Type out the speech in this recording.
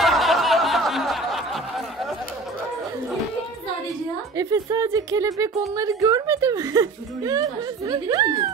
Sadece ya. Efe sadece kelebek onları görmedi mi? Çocuğun rengi kaçtı. Su getireyim mi?